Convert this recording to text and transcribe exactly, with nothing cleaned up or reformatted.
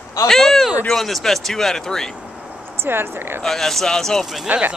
I was hoping we were doing this best two out of three. Two out of three. Okay. Uh, that's what I was hoping. Yeah. Okay.